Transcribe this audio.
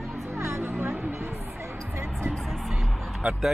Até